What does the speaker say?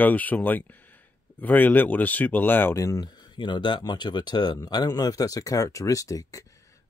Goes from like very little to super loud in, you know, that much of a turn. I don't know if that's a characteristic.